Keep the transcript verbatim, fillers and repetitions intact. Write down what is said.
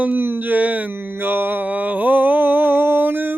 언젠가 어느.